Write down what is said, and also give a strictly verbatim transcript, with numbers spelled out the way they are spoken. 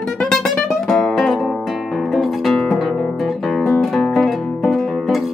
(no speech)